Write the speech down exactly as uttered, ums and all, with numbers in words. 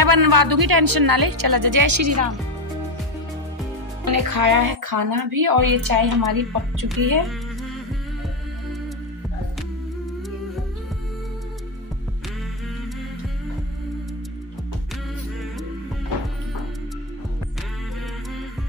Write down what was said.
बनवा दूंगी, टेंशन ना ले, चला जा। जय श्री राम। हमने खाया है खाना भी और ये चाय हमारी पक चुकी है।